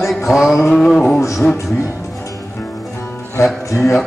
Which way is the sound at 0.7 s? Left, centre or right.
Centre.